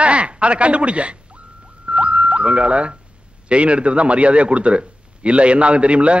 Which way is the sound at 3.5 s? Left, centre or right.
Right.